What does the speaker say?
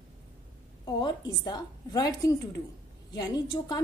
और is the right thing to do, यानी जो काम।